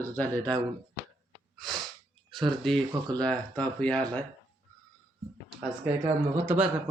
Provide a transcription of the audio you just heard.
झाले डाऊन, सर्दी, खोकला, ताप आलाय. आज काय काम होतं बरं.